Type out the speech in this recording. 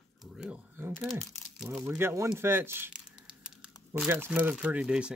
Real. Okay. Well, we've got one fetch. We've got some other pretty decent